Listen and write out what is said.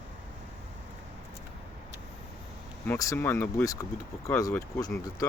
Максимально близько буду показувати кожну деталь.